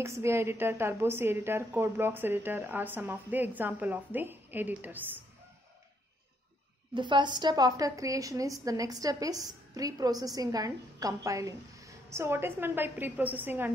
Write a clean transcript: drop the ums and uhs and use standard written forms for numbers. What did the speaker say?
Vi editor, Turbo C editor, CodeBlocks editor are some of the example of the editors. The first step after creation is, the next step is pre-processing and compiling. So what is meant by pre-processing and